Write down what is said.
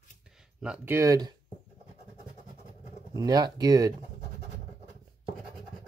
Not good. Not good.